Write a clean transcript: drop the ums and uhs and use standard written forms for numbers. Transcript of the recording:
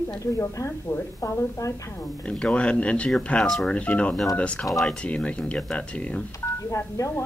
Enter your password followed by pound. And go ahead and enter your password. If you don't know this, call IT and they can get that to you. You have no.